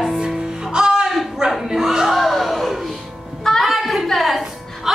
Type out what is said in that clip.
I'm pregnant. I confess.